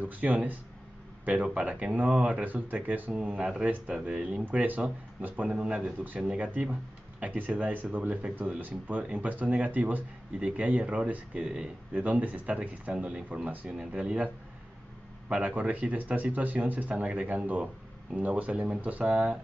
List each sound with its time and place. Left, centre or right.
0.0 s speech: right
3.1 s speech: right
5.5 s speech: right